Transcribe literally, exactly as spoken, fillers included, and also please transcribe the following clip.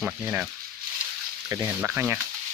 Mặt như thế nào. Cái tiến hành bắt nó nha.